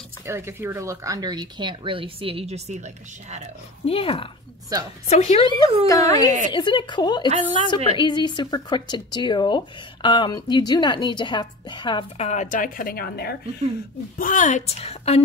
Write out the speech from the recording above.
Like if you were to look under, you can't really see it. You just see like a shadow. Yeah. So here it is, guys. Isn't it cool? It's super easy, super quick to do. You do not need to have die cutting on there. But